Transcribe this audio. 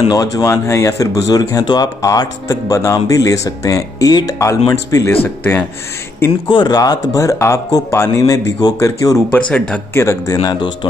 नौजवान हैं या फिर बुजुर्ग हैं तो आप 8 तक बादाम भी ले सकते हैं, 8 आलमंड्स भी ले सकते हैं। इनको रात भर आपको पानी में भिगो करके और ऊपर से ढक के रख देना है दोस्तों।